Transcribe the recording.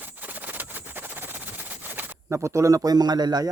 Naputulan na po yung mga laylayan.